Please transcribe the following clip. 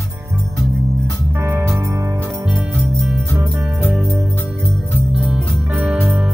(no speech)